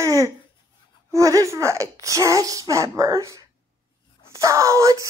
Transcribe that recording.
What is my chest members? So it's